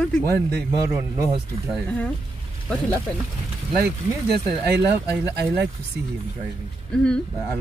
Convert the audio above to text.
One day Marwan knows how to drive. What will happen? Like me, just I like to see him driving. But I